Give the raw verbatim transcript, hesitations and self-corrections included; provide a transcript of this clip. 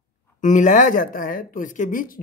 मिलाया जाता है तो इसके बीच।